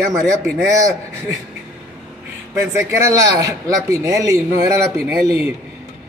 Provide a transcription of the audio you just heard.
María Pineda. Pensé que era la Pinelli, no era la Pinelli.